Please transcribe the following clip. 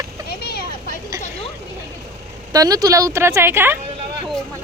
तनू, तुला उतरायचं आहे का? हो.